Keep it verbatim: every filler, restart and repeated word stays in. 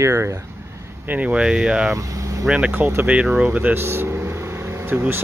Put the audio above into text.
Area. Anyway, um, ran the cultivator over this to loosen.